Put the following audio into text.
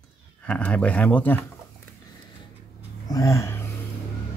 Hạ 2721 nhá.